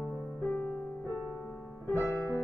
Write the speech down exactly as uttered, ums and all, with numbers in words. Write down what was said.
(no speech)